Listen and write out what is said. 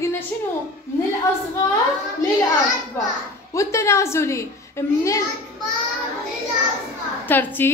قلنا شنو؟ من الأصغر للأكبر، والتنازلي من الأكبر للأصغر. ترتيب.